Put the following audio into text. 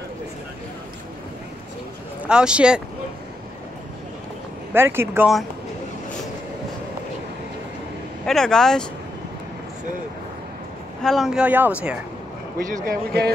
Oh shit. Better keep going. Hey there, guys. How long ago y'all was here? We came.